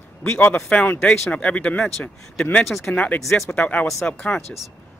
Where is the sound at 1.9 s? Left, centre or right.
Centre.